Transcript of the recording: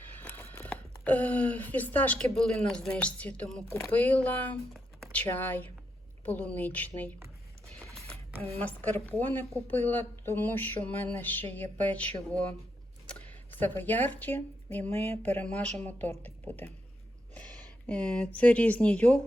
Фісташки були на знижці, тому купила чай полуничний. Маскарпоне купила, тому що в мене ще є печиво савоярді, і ми перемажемо, тортик буде. Це різні йогурти.